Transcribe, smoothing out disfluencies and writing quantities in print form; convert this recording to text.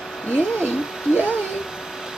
Yay, yay.